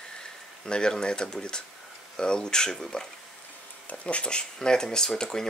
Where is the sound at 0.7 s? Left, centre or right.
Centre.